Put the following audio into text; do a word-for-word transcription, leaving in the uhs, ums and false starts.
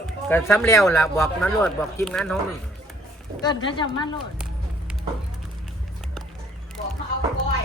ก็ซ้ำแล้วล่ะบอกมาโลดบอกทีมงานของนี่ เอิ้นเขาจะมาโลด บอกเขาเอาก้อย